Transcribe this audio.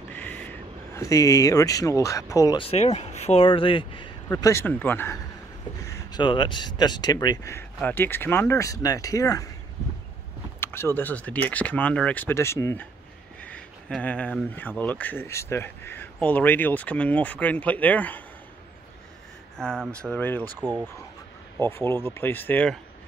The original pole that's there for the replacement one. So that's a temporary DXCommander sitting out here. So this is the DXCommander Expedition. Have a look, it's all the radials coming off the ground plate there. So the radials go off all over the place there.